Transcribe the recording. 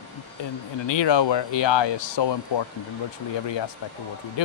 In an era where AI is so important in virtually every aspect of what we do.